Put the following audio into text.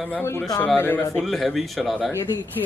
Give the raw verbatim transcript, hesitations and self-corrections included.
Full ma'am पूरे शरारे में काम मिलेगा। देखिए फुल हैवी शरारा है। ये देखिए।